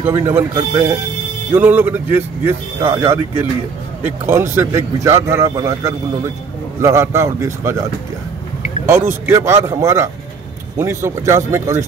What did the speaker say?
को भी नमन करते हैं कि उन्होंने लोगों ने देश का आज़ादी के लिए एक कॉन्सेप्ट, एक विचारधारा बनाकर उन्होंने लड़ा था और देश को आज़ादी किया। और उसके बाद हमारा 1950 में।